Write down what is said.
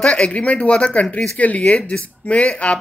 Agreement हुआ था countries के लिए जिसमें।